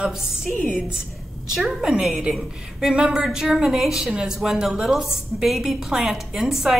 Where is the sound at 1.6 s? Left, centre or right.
Centre.